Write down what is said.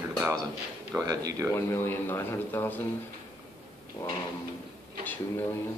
100,000. Go ahead, you do it. 1,900,000. 2 million.